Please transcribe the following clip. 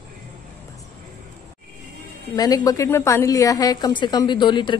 मैंने एक बकेट में पानी लिया है, कम से कम भी 2 लीटर।